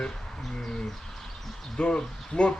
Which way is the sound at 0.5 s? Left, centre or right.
Centre.